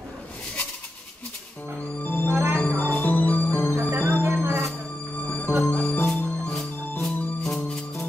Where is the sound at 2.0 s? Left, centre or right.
Left.